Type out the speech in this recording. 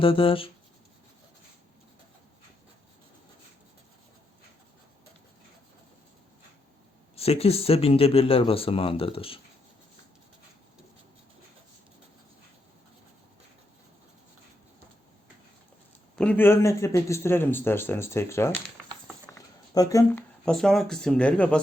8 ise binde birler basamağındadır. Bunu bir örnekle pekiştirelim isterseniz tekrar. Bakın, basamak isimleri ve